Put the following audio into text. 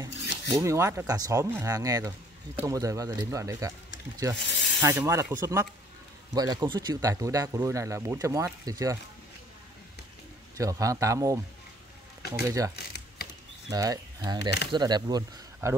40W đã cả xóm cả hàng nghe rồi, không bao giờ đến đoạn đấy cả, được chưa? 200W là công suất max. Vậy là công suất chịu tải tối đa của đôi này là 400W, được chưa? Trở kháng 8 ôm. Ok chưa? Đấy, hàng đẹp, rất là đẹp luôn.